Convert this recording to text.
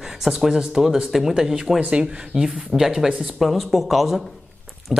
Essas coisas todas. Tem muita gente com receio de ativar esses planos por causa